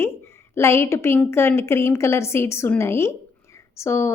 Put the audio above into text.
Light pink and cream colour seats ఉన్నాయి. So.